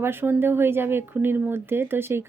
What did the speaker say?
আবার সন্ধেও হয়ে যাবে এক্ষুনির মধ্যে, তো সেই।